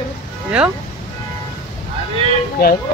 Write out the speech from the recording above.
Ja? क्या है?